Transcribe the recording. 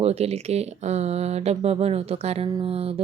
केली की डब्बा बनवतो, कारण.